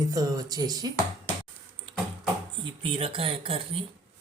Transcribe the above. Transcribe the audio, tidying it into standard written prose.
వచ్చేసి ఈ బీరకాయ కర్రీ.